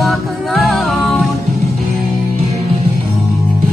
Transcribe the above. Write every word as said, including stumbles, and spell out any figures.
Walk alone.